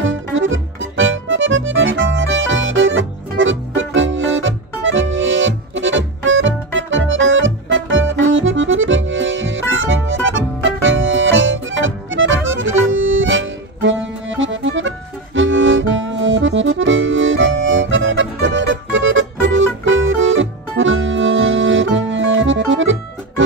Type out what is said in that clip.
(no speech)